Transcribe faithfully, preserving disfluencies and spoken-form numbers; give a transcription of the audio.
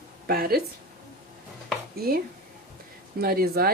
Перець і нарізаю.